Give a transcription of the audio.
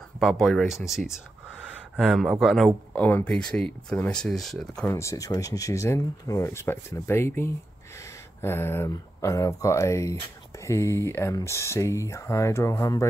Bad Boy Racing seats. I've got an OMP seat for the missus at the current situation she's in. We're expecting a baby. And I've got a PMC Hydro handbrake.